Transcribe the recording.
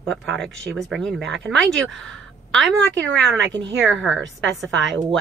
what product she was bringing back. And mind you, I'm walking around and I can hear her specify what